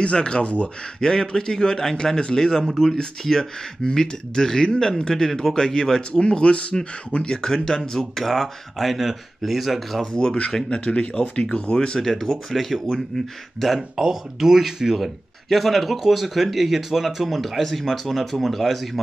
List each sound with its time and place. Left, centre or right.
0.0 s speech: left
1.0 s speech: centre
8.2 s speech: centre
10.1 s speech: left
12.0 s speech: centre
13.9 s speech: centre
15.5 s speech: centre